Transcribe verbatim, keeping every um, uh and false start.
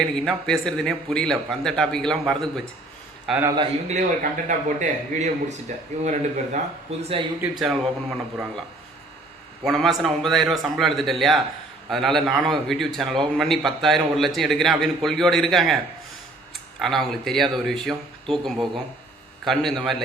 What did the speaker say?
எனக்கு என்ன பேசுறதுனே புரியல, வந்த டாப்பிக்கெல்லாம் மறந்து போச்சு. அதனால தான் இவங்களே ஒரு கண்டென்ட்டாக போட்டு வீடியோ முடிச்சிட்டேன். இவங்க ரெண்டு பேர் தான் புதுசாக YouTube channel open பண்ண போகிறாங்களாம். போன மாதம் நான் ஒன்பதாயிரம் ரூபா சம்பளம் எடுத்துட்டேன் இல்லையா, அதனால் நானும் YouTube channel open பண்ணி பத்தாயிரம் ஒரு லட்சம் எடுக்கிறேன் அப்படின்னு கொள்கையோடு இருக்காங்க. ஆனால் அவங்களுக்கு தெரியாத ஒரு விஷயம், தூக்கம் போகும், கண் இந்த மாதிரி.